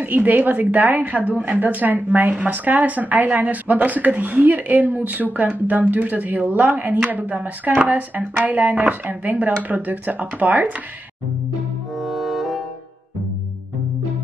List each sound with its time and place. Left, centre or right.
0.0 s a woman's voice: right
12.0 s music: centre